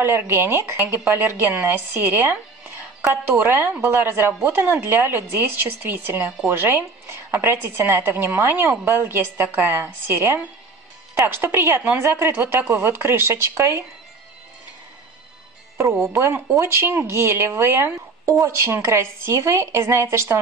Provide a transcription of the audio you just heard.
Hypoallergenic, гипоаллергенная серия, которая была разработана для людей с чувствительной кожей. Обратите на это внимание, у Bell есть такая серия. Так, что приятно, он закрыт вот такой вот крышечкой. Пробуем. Очень гелевые, очень красивые. И знаете, что